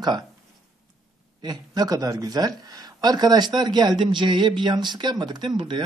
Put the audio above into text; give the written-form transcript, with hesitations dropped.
K. Ne kadar güzel. Arkadaşlar geldim C'ye, bir yanlışlık yapmadık değil mi burada ya?